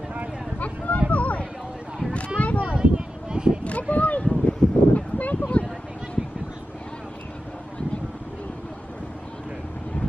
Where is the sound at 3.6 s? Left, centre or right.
Left.